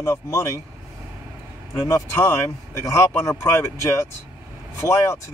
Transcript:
Enough money and enough time, they can hop on their private jets, fly out to